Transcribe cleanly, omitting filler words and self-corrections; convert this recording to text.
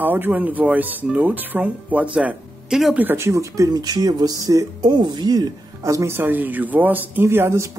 Audio and Voice Notes from WhatsApp. Ele é um aplicativo que permitia você ouvir as mensagens de voz enviadas